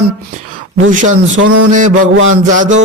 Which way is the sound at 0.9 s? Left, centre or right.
Right.